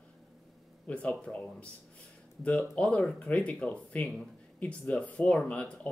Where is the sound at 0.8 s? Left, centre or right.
Centre.